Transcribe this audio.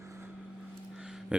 Və